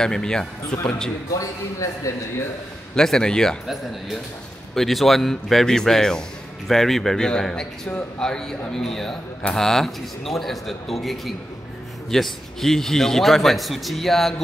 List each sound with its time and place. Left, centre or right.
0.0 s a man's voice: centre
1.4 s a man's voice: left
3.0 s a man's voice: centre
3.6 s a man's voice: centre